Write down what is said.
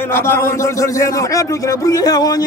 Aba wan tol tol seno. Atu jira burye.